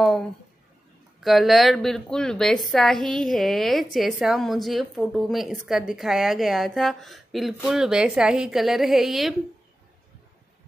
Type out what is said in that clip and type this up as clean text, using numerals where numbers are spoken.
Colour बिल्कुल वैसा ही है जैसा मुझे फ़ोटो में इसका दिखाया गया था, बिल्कुल वैसा ही कलर है ये।